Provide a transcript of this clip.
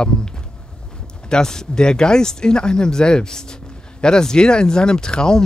Dass der Geist in einem selbst, ja, dass jeder in seinem Traum